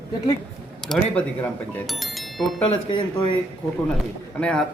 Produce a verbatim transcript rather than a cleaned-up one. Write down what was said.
કેટલી? ઘણી બધી ગ્રામ પંચાયતો, ટોટલ જ કહીએ ને તો એ ખોટું નથી. અને આ.